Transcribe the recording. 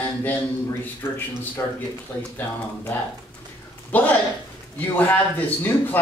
And then restrictions start to get placed down on that. But you have this new